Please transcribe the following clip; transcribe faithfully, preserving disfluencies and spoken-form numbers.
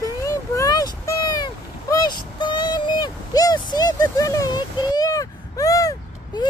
Basta, basta, eu sinto de alegria. Ah.